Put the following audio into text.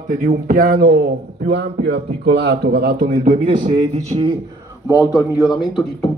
Di un piano più ampio e articolato varato nel 2016, volto al miglioramento di